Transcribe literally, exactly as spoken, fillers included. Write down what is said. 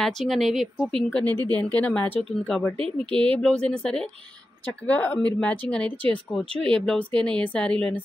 Matching అనేవి ఎక్కువ pink అనేది దేనికైనా మ్యాచ్ అవుతుంది కాబట్టి మీకు ఏ బ్లౌజ్ అయినా సరే చక్కగా మీరు మ్యాచింగ్ అనేది చేసుకోవచ్చు, ఏ బ్లౌజ్కైనా ఏ శారీలో అయినా.